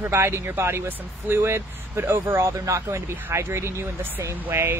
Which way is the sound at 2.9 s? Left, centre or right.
Right.